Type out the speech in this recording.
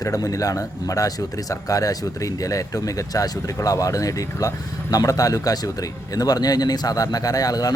മുന്നിലാണ് നമ്മുടെ ആശുപത്രി, സർക്കാർ ആശുപത്രി, ഇന്ത്യയിലെ ഏറ്റവും മികച്ച ആശുപത്രിക്കുള്ള അവാർഡ് നേടിയിട്ടുള്ള നമ്മുടെ താലൂക്ക് ആശുപത്രി എന്ന് പറഞ്ഞു കഴിഞ്ഞിട്ടുണ്ടെങ്കിൽ സാധാരണക്കാരായ ആളുകളാണ്.